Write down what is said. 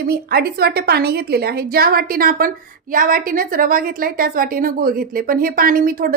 मी 2.5 वाटे पाणी घेतलेले आहे. ज्या वाटीनं आपण या वाटीनेच रवा घेतलाय त्याच वाटीनं गूळ घेतले, पण हे पाणी मी थोडं.